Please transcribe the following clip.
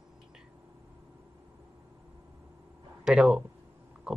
Pero,